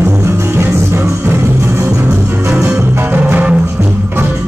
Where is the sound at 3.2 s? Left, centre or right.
Right.